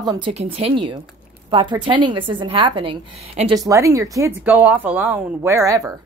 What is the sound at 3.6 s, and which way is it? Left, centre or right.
Speech, centre.